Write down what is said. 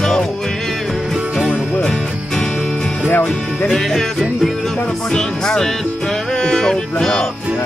Nowhere to live. Now, then he got a bunch of inheritance. He sold the house.